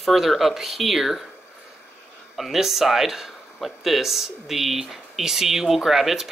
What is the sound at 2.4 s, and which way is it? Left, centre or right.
Speech, centre.